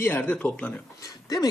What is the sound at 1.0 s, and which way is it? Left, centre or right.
Speech, left.